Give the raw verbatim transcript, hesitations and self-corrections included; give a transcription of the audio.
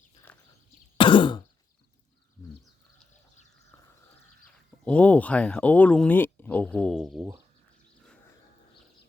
โอ้ใครนะโอ้ลุงนี้โอ้โห